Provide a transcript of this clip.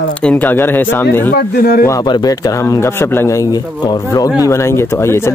इनका घर है सामने ही, वहाँ पर बैठकर हम गपशप लगाएंगे और व्लॉग भी बनाएंगे। तो आइए।